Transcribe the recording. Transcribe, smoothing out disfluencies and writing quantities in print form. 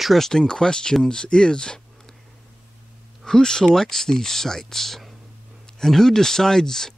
Interesting questions is, who selects these sites? And who decides